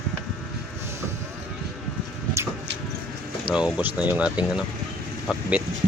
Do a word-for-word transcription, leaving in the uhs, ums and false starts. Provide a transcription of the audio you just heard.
Naubos na yung ating ano, pakbet.